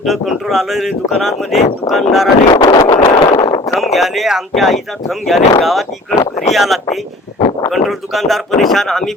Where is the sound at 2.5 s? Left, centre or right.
Left.